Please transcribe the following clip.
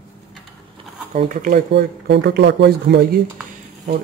Counter clockwise घुमाइए और।